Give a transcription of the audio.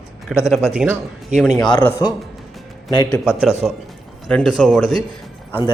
கிட்டத்தட்ட பார்த்திங்கன்னா evening 6:30 show, night 10:30 show, 2 show ஓடுது. அந்த.